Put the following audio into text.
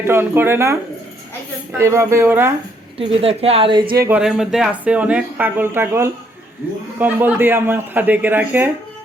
On করে না, এভাবে ওরা টিভি দেখে। আর এই যে ঘরের মধ্যে আছে অনেক পাগল টাগল, কম্বল দিয়ে মাথা ডেকে রাখে।